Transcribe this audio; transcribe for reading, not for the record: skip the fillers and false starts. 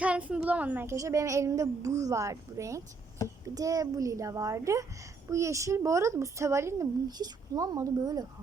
Tanesini bulamadım arkadaşlar. Benim elimde bu vardı, bu renk. Bir de bu lila vardı. Bu yeşil. Bu arada bu Seval'in de bunu hiç kullanmadı, böyle.